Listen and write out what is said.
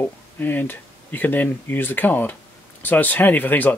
And you can then use the card. So it's handy for things like